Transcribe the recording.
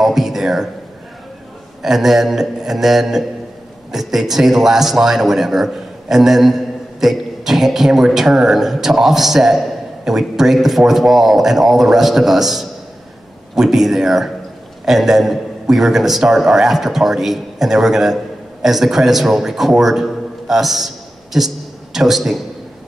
All be there. And then they'd say the last line or whatever, and then the camera would turn to offset, and we'd break the fourth wall, and all the rest of us would be there. And then we were going to start our after party, and they were going to, as the credits roll, record us just toasting.